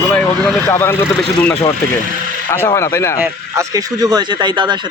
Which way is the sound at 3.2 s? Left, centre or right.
Centre.